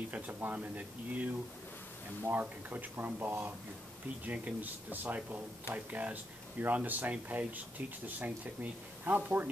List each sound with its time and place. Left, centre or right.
0.1 s speech: right